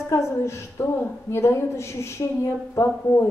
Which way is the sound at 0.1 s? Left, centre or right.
Left.